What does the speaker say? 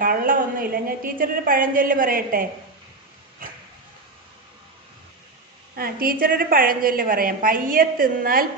കള്ളമൊന്നുമില്ല. ഞാൻ ടീച്ചറൊരു പഴഞ്ചൊല്ല് പറയട്ടെ? ടീച്ചറൊരു പഴഞ്ചൊല്ല് പറയാം. പയ്യെ തിന്നാൽ.